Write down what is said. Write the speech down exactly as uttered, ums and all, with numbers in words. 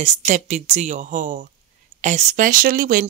Step into your hall, especially when.